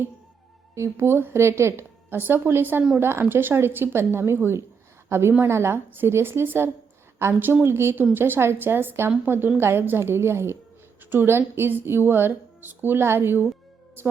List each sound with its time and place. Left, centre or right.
0.8 s a woman's voice: right
2.0 s a woman's voice: right
7.6 s a woman's voice: right